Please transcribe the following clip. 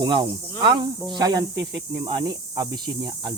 Bungaw. Ang scientific name ani Avicennia.